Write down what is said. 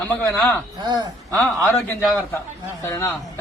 నమ్మకమేనా? ఆరోగ్యం జాగ్రత్త, సరేనా?